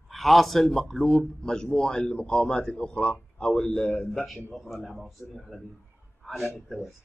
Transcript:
حاصل مقلوب مجموع المقاومات الأخرى أو ال induction الأخرى اللي عم أوصلها على مين؟ على التوازي.